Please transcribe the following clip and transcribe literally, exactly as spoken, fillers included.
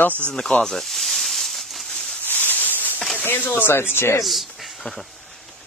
What else is in the closet? And Angelo Besides Jim. Jim.